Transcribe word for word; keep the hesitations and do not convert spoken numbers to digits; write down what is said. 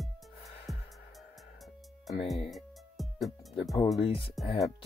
I mean, the, the police have